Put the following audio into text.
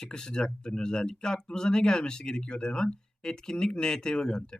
Çıkış sıcaklıklarının özellikle. Aklımıza ne gelmesi gerekiyordu hemen? Etkinlik NTU yöntemi.